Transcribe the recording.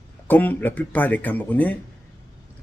Comme la plupart des Camerounais.